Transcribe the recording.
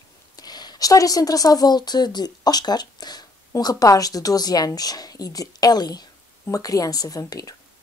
A história centra-se à volta de Oscar, um rapaz de 12 anos, e de Ellie, uma criança vampiro.